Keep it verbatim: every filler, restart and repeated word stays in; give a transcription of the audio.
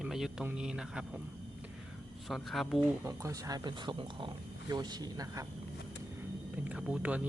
มายึดตรงนี้นะครับผม ส่วนคาบูผมก็ใช้เป็นทรงของโยชินะครับ เป็นคาบูตัวนี้